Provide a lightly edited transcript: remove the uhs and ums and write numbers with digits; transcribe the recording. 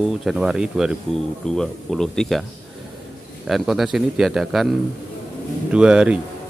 Januari 2023. Dan kontes ini diadakan 2 hari.